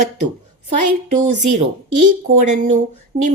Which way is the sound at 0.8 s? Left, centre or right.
Right.